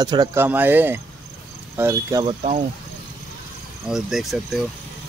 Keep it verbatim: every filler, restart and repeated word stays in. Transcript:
थोड़ा कम आए और क्या बताऊं, और देख सकते हो।